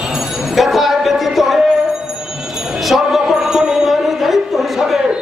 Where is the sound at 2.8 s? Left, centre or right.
Centre.